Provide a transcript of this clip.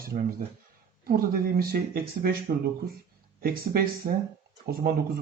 Burada dediğimiz şey eksi 5 bölü 9. Eksi 5 ise o zaman 9'u